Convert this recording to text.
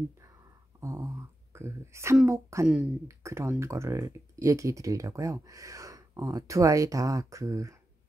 그 삽목한 그런 거를 얘기해 드리려고요. 두 아이 다 그